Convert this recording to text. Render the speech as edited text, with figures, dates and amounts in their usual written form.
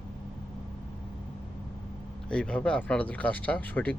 এইভাবে আপনারা যদি কাজটা সঠিক।